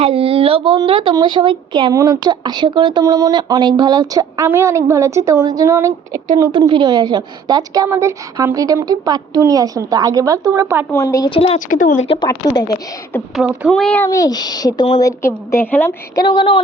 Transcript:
Hello বন্ধুরা, তোমরা সবাই কেমন আছো? আশা করি তোমরা মনে অনেক ভালো আছো। আমি অনেক ভালো আছি। তোমাদের জন্য অনেক একটা নতুন ভিডিও নিয়ে আসলাম। তো আজকে আমাদের হামটি ডামটির পার্ট 2 নিয়ে আসলাম। তো আগেরবার তোমরা পার্ট 1 দেখেছিলে, আজকে তোমাদেরকে পার্ট 2 দেখাই। তো প্রথমেই আমি এসে তোমাদেরকে দেখালাম কেন কেন।